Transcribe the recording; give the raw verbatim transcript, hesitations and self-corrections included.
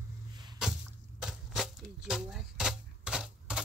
جوال.